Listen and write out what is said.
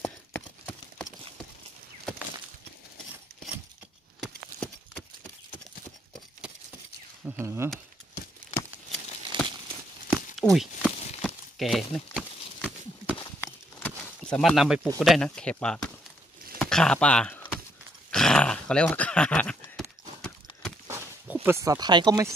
อุ้ย แก่นี่ สามารถนำไปปลูกก็ได้นะ แคป่า ข่าป่า ข่า เขาเรียกว่าข่า พูดภาษาไทยก็ไม่